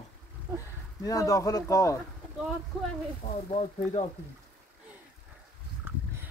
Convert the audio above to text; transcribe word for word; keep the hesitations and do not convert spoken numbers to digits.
می‌رن داخل غار. غار کوه. غار باید پیدا کنیم.